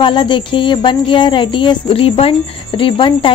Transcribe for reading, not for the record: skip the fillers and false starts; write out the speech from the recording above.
वाला देखिए ये बन गया है, रेडी है। रिबन।